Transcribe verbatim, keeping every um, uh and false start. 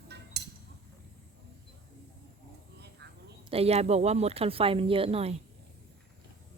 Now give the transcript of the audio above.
แต่ยายบอกว่ามดคันไฟมันเยอะหน่อย